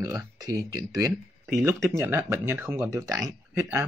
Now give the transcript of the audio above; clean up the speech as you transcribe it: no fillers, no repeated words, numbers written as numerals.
Nữa thì chuyển tuyến. Thì lúc tiếp nhận á, bệnh nhân không còn tiêu chảy, huyết áp.